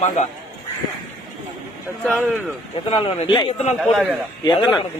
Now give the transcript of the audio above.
மாங்காய் எத்தனை நாள் வேணும்? இல்ல. எத்தனை நாள் போட்டுருக்கீங்க? எத்தனை நாள்?